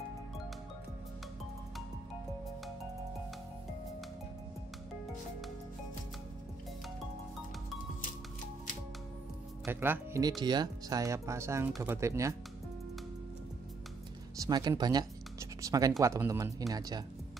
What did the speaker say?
Baiklah, ini dia saya pasang double tape-nya. Semakin banyak semakin kuat teman-teman, ini aja.